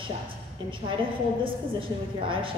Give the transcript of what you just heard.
Shut. And try to hold this position with your eyes shut.